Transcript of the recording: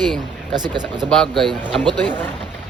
Kasi sa bagay, ambot eh.